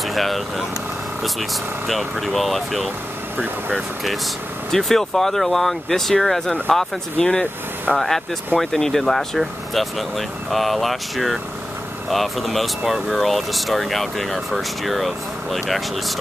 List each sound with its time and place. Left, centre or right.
0.0 s speech: centre
4.6 s speech: centre